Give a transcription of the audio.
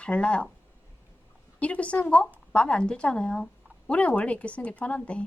달라요. 이렇게 쓰는 거 마음에 안 들잖아요. 우리는 원래 이렇게 쓰는 게 편한데.